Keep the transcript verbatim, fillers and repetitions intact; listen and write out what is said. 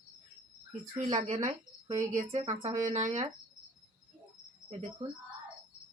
কিছুই লাগে নাই, হয়ে গিয়েছে, কাঁচা হয়ে নাই আর। এ দেখুন।